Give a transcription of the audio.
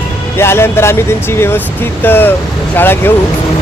ते आल्यानंतर आम्ही त्यांची व्यवस्थित शाळा घेऊ.